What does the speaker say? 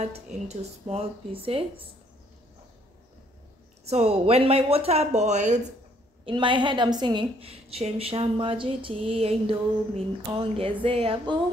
Into small pieces. So when my water boils, in my head I'm singing, Chemsha maji tia Indomie ongezea.